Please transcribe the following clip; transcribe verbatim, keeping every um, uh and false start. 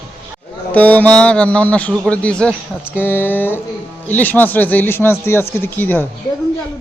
তো মা রান্না বান্না শুরু করে দিয়েছে। আজকে ইলিশ মাছ রয়েছে, ইলিশ মাছ দিয়ে আজকে কী হবে? বেগুন।